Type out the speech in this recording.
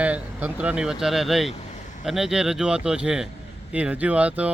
તંત્રની વચારે રહી અને જે રજૂઆતો છે એ રજૂઆતો.